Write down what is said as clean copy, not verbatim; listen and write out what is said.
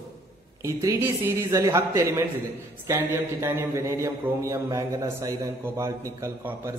ಈ 3D series ಅಲ್ಲಿ 10 elements ಇದೆ. Scandium, titanium, vanadium, chromium, manganese, iron, cobalt, nickel, copper,